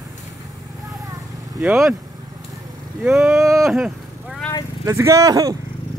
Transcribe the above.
Yun. Yun. Alright. Let's go.